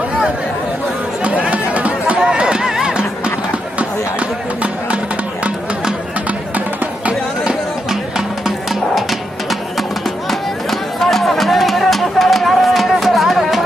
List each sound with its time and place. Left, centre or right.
1.2 s music: right
10.7 s music: centre